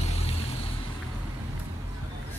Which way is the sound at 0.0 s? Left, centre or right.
Centre.